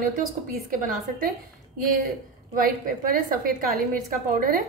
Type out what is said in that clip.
होते हैं उसको पीस के बना सकते हैं। ये वाइट पेपर है, सफ़ेद काली मिर्च का पाउडर है।